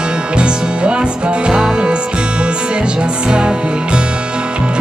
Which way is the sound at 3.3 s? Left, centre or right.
Right.